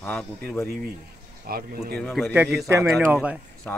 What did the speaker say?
हाँ, कुटीर भरी हुई है। कुटीर में भरी हुई है, कितने महीने हो गए?